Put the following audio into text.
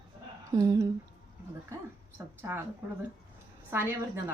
ಅದಕ್ಕೆ ಸ್ವಲ್ಪ ಚಹಾ ಅದು ಕುಡ್ದು ಸಾನಿಯಾ ಬರ್ತೀನಿ.